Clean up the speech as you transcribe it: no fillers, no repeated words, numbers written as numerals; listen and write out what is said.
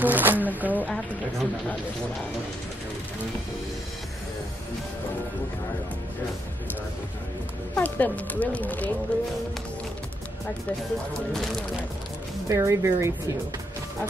And the gold. I have to get some other stuff. Like the really big balloons, like the 15 or like Very, very few.